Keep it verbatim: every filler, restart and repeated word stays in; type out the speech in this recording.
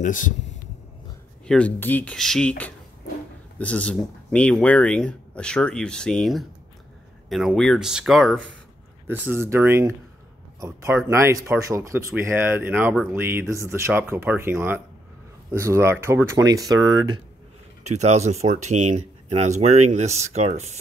This here's Geek Chic. This is me wearing a shirt you've seen and a weird scarf. This is during a part, nice partial eclipse we had in Albert Lea. This is the Shopko parking lot. This was October twenty-third, two thousand fourteen, and I was wearing this scarf.